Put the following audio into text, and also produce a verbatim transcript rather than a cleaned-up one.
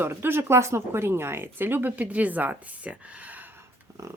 Дуже класно вкоріняється, любить підрізатися.